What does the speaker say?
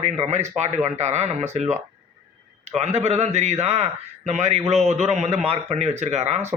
அப்படின்ற மாதிரி ஸ்பாட்டுக்கு வந்துட்டாராம் நம்ம சில்வா. வந்த பிறகு தான் தெரியுதான் இந்த மாதிரி இவ்வளோ தூரம் வந்து மார்க் பண்ணி வச்சுருக்காராம். ஸோ.